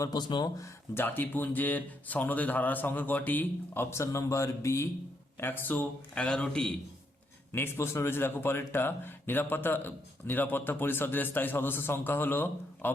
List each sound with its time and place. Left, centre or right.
0.0 s speech: left
0.9 s speech: left
3.8 s speech: left
5.4 s speech: left
6.1 s a man's voice: centre
7.5 s speech: left